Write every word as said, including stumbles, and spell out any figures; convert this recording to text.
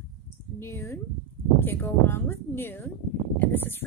Noon, can't go wrong with Noon. And this is